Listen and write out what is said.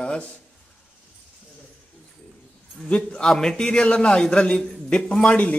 With ಆ material ಅನ್ನ ಇದರಲ್ಲಿ ಡಿಪ್ ಮಾಡಿ.